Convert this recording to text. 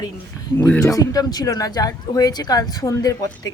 বুঝলাম। সিমটম ছিল না, যা হয়েছে কাল সন্ধ্যের পর থেকে।